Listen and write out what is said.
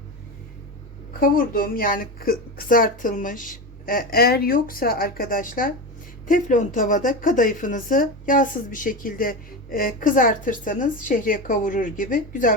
Kavurduğum, yani kızartılmış, eğer yoksa arkadaşlar teflon tavada kadayıfınızı yağsız bir şekilde kızartırsanız şehriye kavurur gibi güzel.